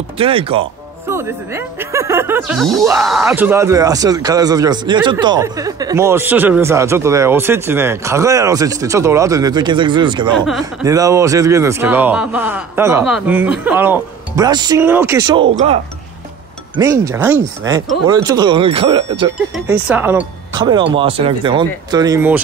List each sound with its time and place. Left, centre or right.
0.2 s speech: right
1.1 s speech: centre
10.3 s speech: centre
10.6 s speech: centre
16.7 s speech: centre
19.3 s speech: centre